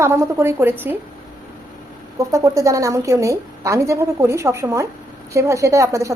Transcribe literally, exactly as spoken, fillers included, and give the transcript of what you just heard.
আমার মতো করেই করেছি। কোফতা করতে জানেন এমন কেউ নেই। আমি যেভাবে করি সব সময় সেভাবে সেটাই আপনাদের সাথে।